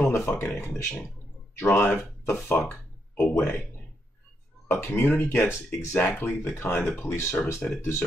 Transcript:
On the fucking air conditioning. Drive the fuck away. A community gets exactly the kind of police service that it deserves.